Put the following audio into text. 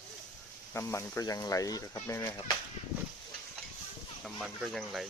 น้ำมันก็ยังไหลอยู่ครับแม่ๆครับ น้ำมันก็ยังไหล